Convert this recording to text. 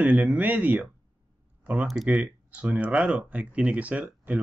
En el medio, por más que suene raro, tiene que ser el